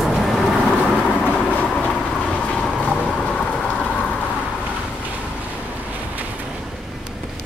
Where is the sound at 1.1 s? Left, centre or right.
Left.